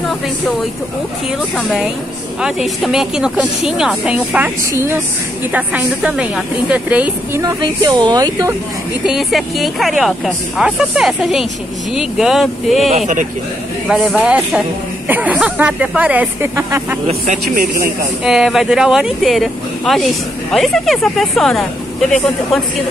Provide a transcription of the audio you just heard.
98 o quilo também. Ó, gente, também aqui no cantinho, ó, tem o patinho que tá saindo também, ó, R$ 33,98. E tem esse aqui, hein, carioca? Ó essa peça, gente, gigante. Essa daqui. Vai levar essa? Até parece. Dura 7 meses lá em casa. É, vai durar o ano inteiro. Ó, gente, olha isso aqui, essa peçona. Deixa eu ver quantos quilos.